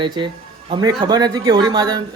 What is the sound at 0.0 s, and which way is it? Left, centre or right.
Speech, centre.